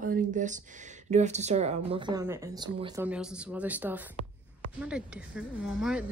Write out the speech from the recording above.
Editing this. I do have to start working on it and some more thumbnails and some other stuff. I'm at a different Walmart.